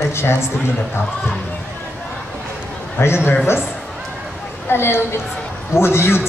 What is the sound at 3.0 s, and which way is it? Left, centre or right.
Speech, left.